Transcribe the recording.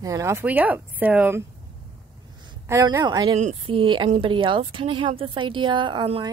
And off we go. So I don't know. I didn't see anybody else kind of have this idea online.